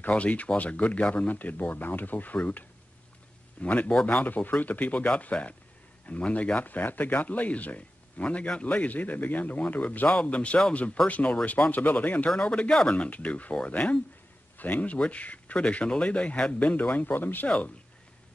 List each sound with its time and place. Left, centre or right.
0.0 s speech: left
3.6 s speech: left
17.5 s speech: left